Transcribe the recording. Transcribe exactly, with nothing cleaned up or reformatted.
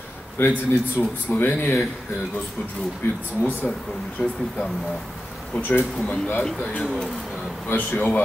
Predsjednicu Slovenije, gospođu Pirc Musar, kojoj čestitam na početku mandata i evo, baš je ova.